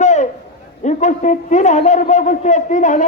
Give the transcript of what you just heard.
ही कुस्ती 3000 रुपये कुस्ती आहे, 3000.